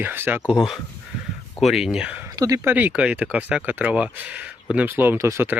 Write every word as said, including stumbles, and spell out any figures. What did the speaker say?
Всякого коріння. Тут і парійка, і така всяка трава. Одним словом, то все треба.